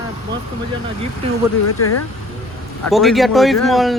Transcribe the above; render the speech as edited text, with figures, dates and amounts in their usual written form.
મસ્ત મજાના ગિફ્ટ એવું બધું વેચે છે. પોગી ગયા ટોયઝ મોલ.